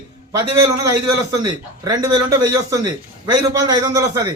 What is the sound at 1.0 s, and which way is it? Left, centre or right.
Speech, right.